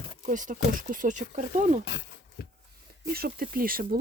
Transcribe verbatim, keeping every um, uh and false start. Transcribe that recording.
Ось також кусочок картону. І щоб тепліше було.